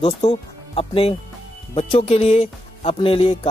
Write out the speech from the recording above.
दोस्तों, अपने बच्चों के लिए, अपने लिए।